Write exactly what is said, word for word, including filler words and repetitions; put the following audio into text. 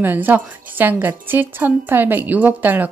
면서 시장 가치 천팔백육억 달러.